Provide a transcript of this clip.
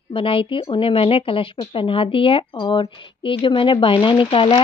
बनाई थी उन्हें मैंने कलश पे पहना दी है। और ये जो मैंने बायना निकाला है।